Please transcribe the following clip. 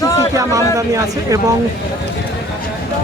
কি কি আম আমদানি আছে এবং।